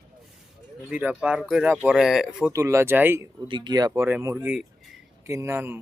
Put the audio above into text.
নদীটা পার কইরা পরে ফতুল্লা যাই, ওদিক গিয়া পরে মুরগি কিনে আনবো।